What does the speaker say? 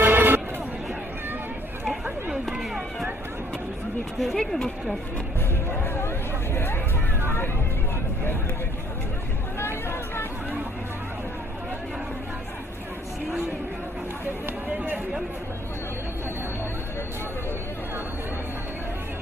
Çiçek mi bakacağız?